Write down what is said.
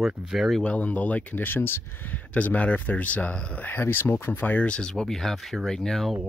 Work very well in low light conditions. Doesn't matter if there's heavy smoke from fires is what we have here right now,